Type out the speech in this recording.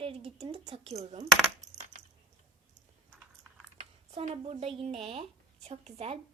Gittiğimde takıyorum. Sonra burada yine çok güzel.